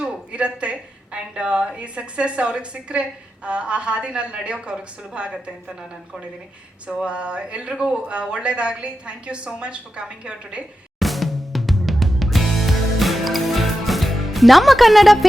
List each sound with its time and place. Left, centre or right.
0.0 s a woman's voice: right
6.8 s a woman's voice: right
11.0 s music: centre